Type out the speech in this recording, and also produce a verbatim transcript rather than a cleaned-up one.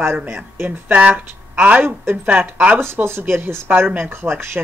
Spider-Man. In fact, I in fact I was supposed to get his Spider-Man collection.